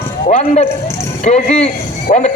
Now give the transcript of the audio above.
1 KG ಒಂದು.